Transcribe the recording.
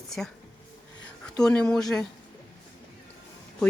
Хто не може.